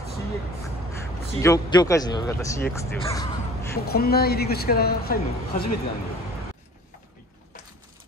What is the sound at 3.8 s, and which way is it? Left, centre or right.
A woman's voice, left.